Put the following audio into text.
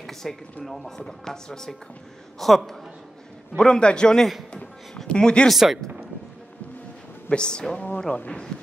کسی که تو نام خدا قصر سی. خب برم در جان مدیر صاحب. بسیار عالی.